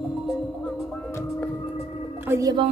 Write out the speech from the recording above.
Hoy día vamos